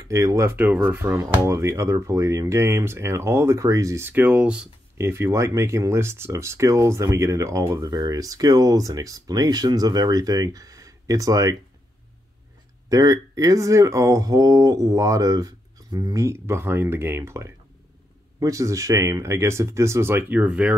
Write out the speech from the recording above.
A leftover from all of the other Palladium games and all the crazy skills. If you like making lists of skills, then we get into all of the various skills and explanations of everything. It's like there isn't a whole lot of meat behind the gameplay, which is a shame. I guess if this was like your very